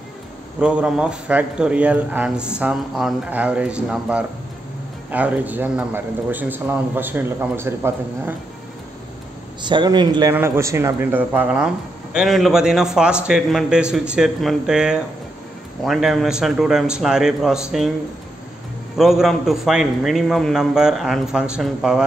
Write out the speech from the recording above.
Program of factorial and sum on average number, average n number. இந்த questions எல்லாம் வந்து first யூனிட்டில் compulsory பார்த்துங்க. செகண்ட் யூனிட்டில் என்னென்ன கொஷின் அப்படின்றத பார்க்கலாம். செகண்ட் யூனிட்டில் பார்த்தீங்கன்னா for statement, switch statement, one dimension, two dimensional array processing, program to find minimum number and function power.